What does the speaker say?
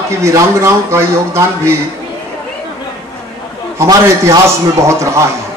की वीरांगनाओं का योगदान भी हमारे इतिहास में बहुत रहा है।